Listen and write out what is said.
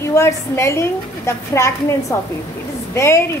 You are smelling the fragrance of it. It is very